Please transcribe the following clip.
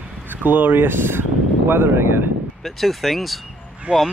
It's glorious weather again. But two things. One,